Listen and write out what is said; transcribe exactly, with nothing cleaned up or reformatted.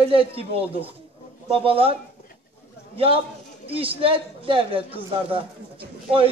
Devlet gibi olduk. Babalar yap, işlet, devret kızlarda. O.